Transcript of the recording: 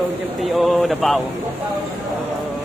LTO Davao.